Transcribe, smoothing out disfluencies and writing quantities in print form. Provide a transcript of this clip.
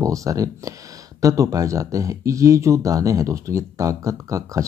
बहुत सारे तत्व पाए जाते हैं। ये जो दाने हैं दोस्तों, ये ताकत का।